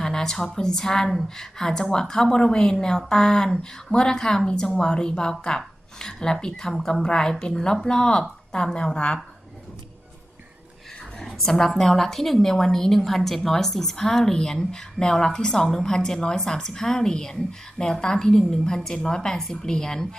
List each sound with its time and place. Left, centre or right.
0.0 s a woman's voice: centre
11.2 s a woman's voice: centre